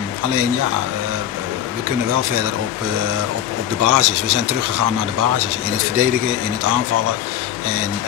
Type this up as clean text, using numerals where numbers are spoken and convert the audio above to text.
Alleen ja, we kunnen wel verder op de basis. We zijn teruggegaan naar de basis. In het verdedigen, in het aanvallen. En